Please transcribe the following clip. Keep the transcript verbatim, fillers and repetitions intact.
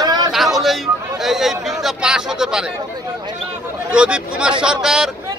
তাহলেই এই বিলটা পাশ হতে পারে। প্রদীপ কুমার সরকার।